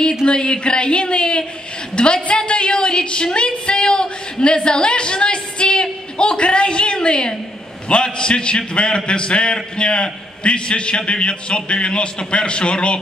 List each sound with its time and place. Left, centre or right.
0.2 s a man's voice: left